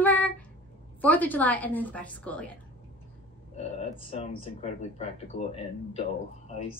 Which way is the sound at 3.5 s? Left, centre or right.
Centre.